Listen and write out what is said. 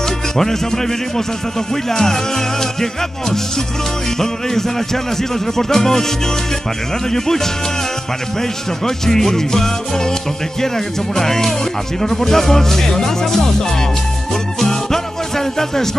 Con el Samurai venimos hasta Tocuila. Llegamos. Son los reyes de la charla, así nos reportamos. Para el Rano Yepuch, para el Page Tocochi, donde quiera el Samurai. Así nos reportamos. El más sabroso. Toda la fuerza de Tanta.